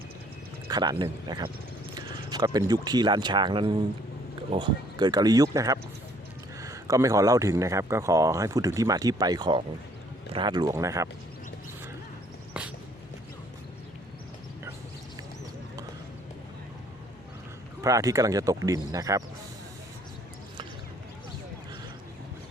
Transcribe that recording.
ขนาดหนึ่งนะครับ ก็เป็นยุคที่ล้านช้างนั้นโอ้เกิดกาลียุคนะครับ ก็ไม่ขอเล่าถึงนะครับ ก็ขอให้พูดถึงที่มาที่ไปของพระธาตุหลวงนะครับ พระอาทิตย์กำลังจะตกดินนะครับ